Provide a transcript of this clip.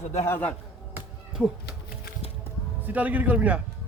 দেখা যাক। সিটারগিরি করবি না।